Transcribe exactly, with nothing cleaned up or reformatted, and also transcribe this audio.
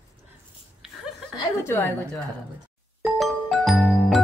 아이고 좋아, 아이고 좋아, 아이고 좋아.